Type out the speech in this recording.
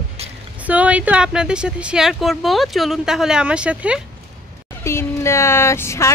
So এই তো আপনাদের সাথে শেয়ার করব, চলুন তাহলে আমার সাথে। 3।